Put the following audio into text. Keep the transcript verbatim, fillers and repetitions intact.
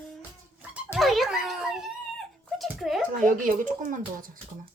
잠깐 여기 여기 조금만 더 하자. 잠깐만.